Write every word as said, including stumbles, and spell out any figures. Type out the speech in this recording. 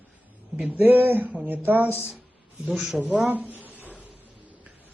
Біде, унітаз, душова.